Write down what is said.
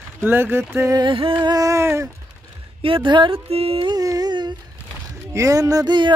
लगते हैं ये धरती ये नदियाँ।